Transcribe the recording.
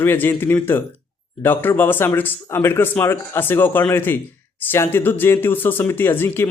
या जयंतीनिमित्त डॉक्टर बाबासाहेब आंबेडकर स्मारक, आसेगाव कॉर्नर येथे शांतिदूत जयंती उत्सव समिती अजिंक्य.